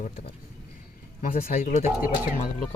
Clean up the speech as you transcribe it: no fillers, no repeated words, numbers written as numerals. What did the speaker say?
করতে পারেন। মাছের সাইজগুলো দেখতে পাচ্ছেন, মাছগুলো।